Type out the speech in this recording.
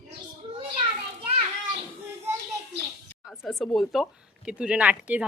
असं असं बोलतो की तुझे नाटके झाले.